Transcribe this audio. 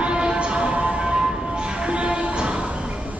桜木町、桜木町。